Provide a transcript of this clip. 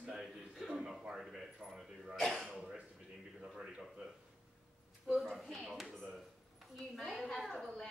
Stages that I'm not worried about trying to do roads and all the rest of it in because I've already got the Well, frontage onto depends. the. You may have to allow.